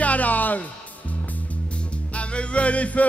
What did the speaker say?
Shadow. And we're ready for